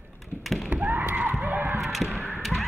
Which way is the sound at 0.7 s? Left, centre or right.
Right.